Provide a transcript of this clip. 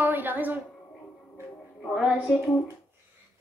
Hein, il a raison. Voilà, c'est tout.